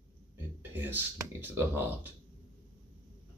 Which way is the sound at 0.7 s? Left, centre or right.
Centre.